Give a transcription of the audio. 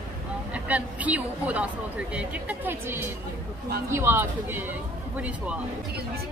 약간 비 오고 나서 되게 깨끗해진 그 공기와 그게 기분이 좋아. 되게 음식.